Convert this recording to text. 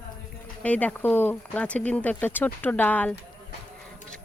এই দেখো গাছে কিন্তু একটা ছোট্ট ডাল।